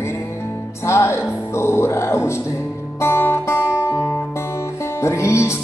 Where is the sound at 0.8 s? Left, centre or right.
Left.